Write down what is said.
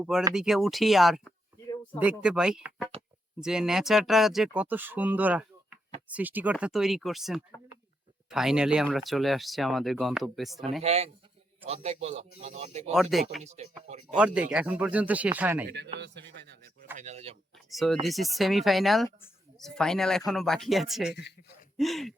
উপরের দিকে উঠি আর দেখতে পাই যে নেচারটা যে কত সুন্দর সৃষ্টিকর্তা তৈরি করছেন। ফাইনালি আমরা চলে আসছি আমাদের গন্তব্যস্থানে। অর্ধেক বলো, মানে অর্ধেক। অর্ধেক। অর্ধেক এখন পর্যন্ত শেষ হয় নাই। সেমিফাইনাল, এরপরে ফাইনালে যাব। So this is semifinal, final এখনো বাকি আছে।